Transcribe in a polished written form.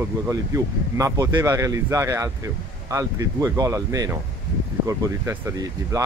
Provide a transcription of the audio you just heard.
due gol in più, ma poteva realizzare altri due gol almeno. Il colpo di testa di